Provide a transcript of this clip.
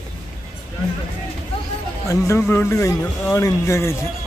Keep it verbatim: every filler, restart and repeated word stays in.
Underground കഴിഞ്ഞു. ആണ് India gate.